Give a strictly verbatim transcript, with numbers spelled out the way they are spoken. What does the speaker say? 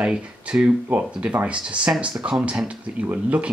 To, well, the device to sense the content that you were looking